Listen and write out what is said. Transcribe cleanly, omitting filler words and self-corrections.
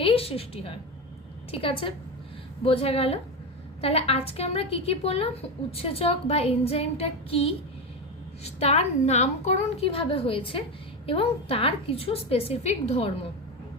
সৃষ্টি হয়। ঠিক আছে, বোঝা গেল? তাহলে আজকে আমরা কি কি পড়লাম? উৎসেচক বা এনজাইমটা কি, তার নামকরণ কিভাবে হয়েছে এবং তার কিছু স্পেসিফিক ধর্ম।